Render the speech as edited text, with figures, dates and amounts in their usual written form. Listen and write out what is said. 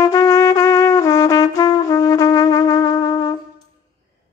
(no speech)